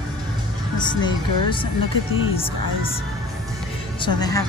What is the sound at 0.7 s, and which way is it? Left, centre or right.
Speech, centre.